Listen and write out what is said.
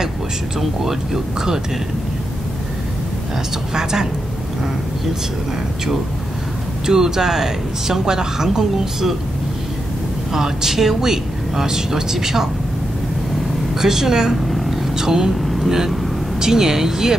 国是中国游客的首发站，因此呢，就在相关的航空公司切位许多机票。可是呢，从今年1月。